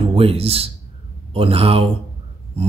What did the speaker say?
Ways on how.